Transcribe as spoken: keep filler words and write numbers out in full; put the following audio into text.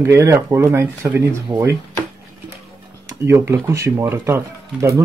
Lângă ele acolo, înainte să veniți voi, i-au plăcut și m-au arătat, dar nu.